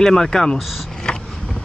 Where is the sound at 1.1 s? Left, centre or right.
Centre.